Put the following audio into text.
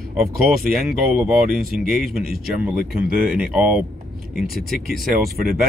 Of course, the end goal of audience engagement is generally converting it all into ticket sales for events.